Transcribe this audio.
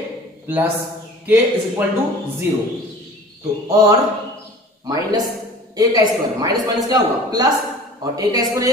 plus k is equal to 0। तो और minus ए का square, minus minus क्या हुआ प्लस, और ए का स्क्वायर।